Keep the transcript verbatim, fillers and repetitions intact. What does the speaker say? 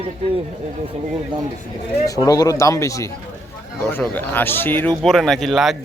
একটু ছোট গরুর দাম বেশি। ছোট গরুর দাম বেশি। দর্শক, আশির উপরে নাকি লাখ।